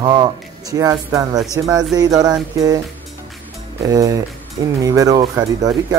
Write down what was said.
ها چی هستن و چه مزه ای دارن که این میوه رو خریداری.